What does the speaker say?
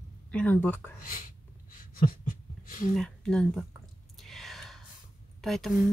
И Нюрнберг. Да, Нюрнберг. Поэтому.